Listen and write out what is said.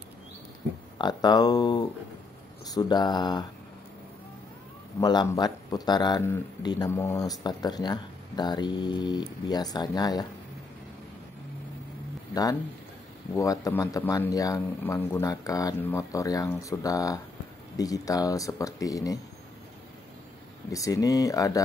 Atau sudah melambat putaran dinamo starternya dari biasanya ya. Dan buat teman-teman yang menggunakan motor yang sudah digital seperti ini, di sini ada